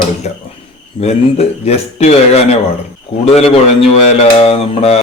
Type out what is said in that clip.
പാടില്ല. വെന്ത് ജസ്റ്റ് വേകാനേ പാടുള്ളൂ. കൂടുതൽ കുഴഞ്ഞു പോയാൽ നമ്മുടെ